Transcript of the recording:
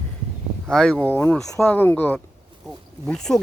아이고, 오늘 수확은 그 물속.